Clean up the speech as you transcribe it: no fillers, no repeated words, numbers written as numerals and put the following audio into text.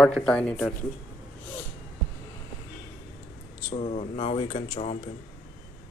A tiny turtle. So now we can chomp him.